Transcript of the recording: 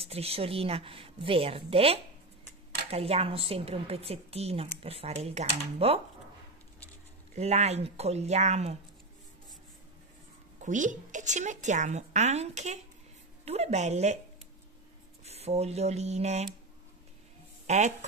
Strisciolina verde, tagliamo sempre un pezzettino per fare il gambo, la incolliamo qui e ci mettiamo anche due belle foglioline. Ecco.